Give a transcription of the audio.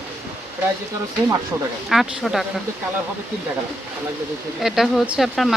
Price এটারও same 800 টাকা। 800 টাকা। কালার হবে তিনটা কালার, কালারগুলো দেখিয়ে দিচ্ছি। এটা হচ্ছে আপনার।